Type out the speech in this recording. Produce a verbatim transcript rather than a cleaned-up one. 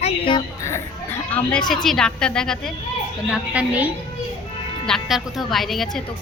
তো আমরা এসেছি ডাক্তার দেখাতে, তো ডাক্তার নেই, ডাক্তার কোথাও বাইরে গেছে। তো।